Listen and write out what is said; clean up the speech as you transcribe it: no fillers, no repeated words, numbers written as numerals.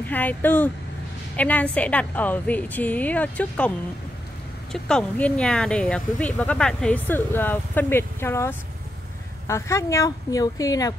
24. Em Lan sẽ đặt ở vị trí trước cổng hiên nhà để quý vị và các bạn thấy sự phân biệt cho nó khác nhau. Nhiều khi là.